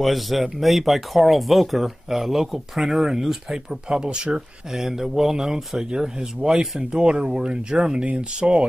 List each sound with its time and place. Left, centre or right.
0.0 s speech: centre
3.9 s speech: right
4.7 s speech: centre; by 8.6 s right